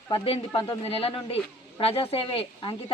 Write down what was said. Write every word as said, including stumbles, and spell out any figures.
పద్దెనిమిది పంతొమ్మిది నెలల నుండి ప్రజాసేవే అంకిత.